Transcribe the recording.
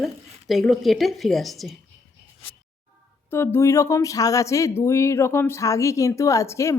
তো এগুলো কেটে ফিরে আসছে। তো দুই রকম শাক আছে, দুই রকম শাকই কিন্তু আজকে।